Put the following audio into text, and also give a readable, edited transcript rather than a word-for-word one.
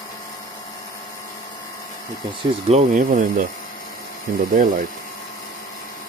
You can see it's glowing even in the daylight.